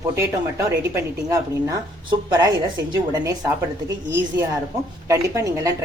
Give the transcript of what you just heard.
Potato மட்டும் ready பண்ணிட்டீங்க அப்படின்னா சூப்பராக இதை செஞ்சு உடனே சாப்பிட்றதுக்கு ஈஸியாக இருக்கும். கண்டிப்பாக நீங்கள்லாம்.